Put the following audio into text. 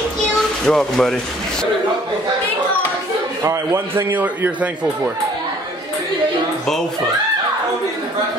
You're welcome, buddy. All right, one thing you're thankful for. Bofa.